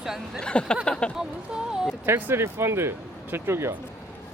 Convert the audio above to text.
않은데? 아, 무서워. Tax refund 저쪽이야.